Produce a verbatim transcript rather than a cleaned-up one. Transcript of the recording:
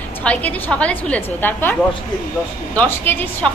ছয় কেজি সকালে ছুলেছো, তারপর দশ কেজি, দশ কেজি। দশ কেজি।